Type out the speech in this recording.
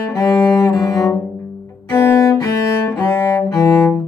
(no speech)